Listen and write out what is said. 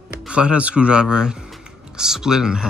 Flathead screwdriver, split in half.